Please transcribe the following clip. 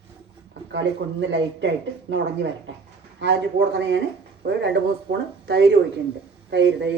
തക്കാളിയൊക്കെ ഒന്ന് ലൈറ്റായിട്ട് ഒന്ന് ഉടഞ്ഞ് വരട്ടെ. അതിന്റെ കൂടെ തന്നെ ഞാൻ ഒരു 2-3 സ്പൂണ് തൈര് ഒഴിക്കുന്നുണ്ട്. തൈര്.